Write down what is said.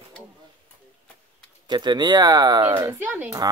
Que tenía intenciones.